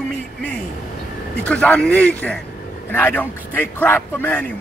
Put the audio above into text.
Meet me, because I'm Negan, and I don't take crap from anyone.